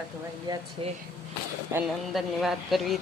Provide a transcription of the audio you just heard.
ધોવાઈ ગયા છે અને અંદરની વાત કરવી.